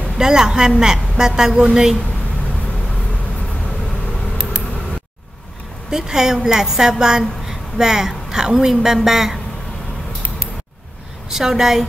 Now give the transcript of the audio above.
Đó là hoang mạc Patagonia. Tiếp theo là Savan và thảo nguyên Pampa. Sau đây.